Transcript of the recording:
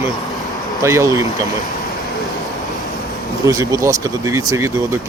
Та ялинками. Друзі, будь ласка, додивіться відео до кінця.